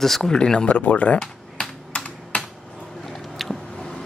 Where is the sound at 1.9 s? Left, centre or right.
Left.